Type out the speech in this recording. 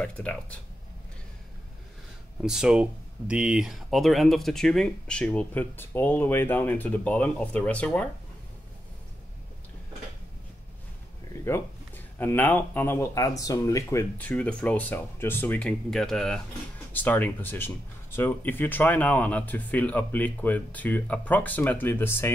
Extracted out. And so the other end of the tubing, she will put all the way down into the bottom of the reservoir. There you go. And now Anna will add some liquid to the Flowcell, just so we can get a starting position. So if you try now, Anna, to fill up liquid to approximately the same